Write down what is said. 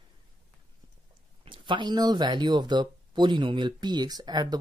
Final value of the polynomial px at the